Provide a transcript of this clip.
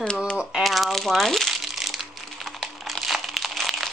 And a little owl one.